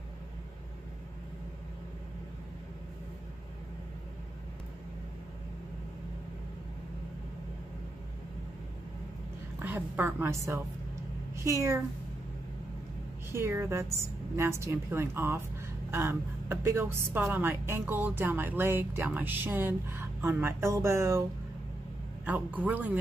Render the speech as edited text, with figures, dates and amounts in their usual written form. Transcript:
I have burnt myself here, here, that's nasty and peeling off. A big old spot on my ankle, down my leg, down my shin, on my elbow, out grilling.